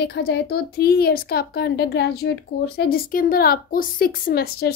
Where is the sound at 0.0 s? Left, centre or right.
Left.